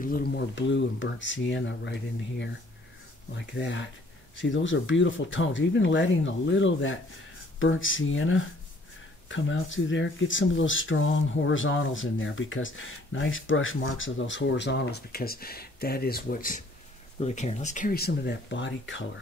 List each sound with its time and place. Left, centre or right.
0.0 s speech: left